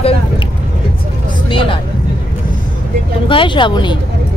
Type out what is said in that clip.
Smell आए। तुम खाए श्रावणी?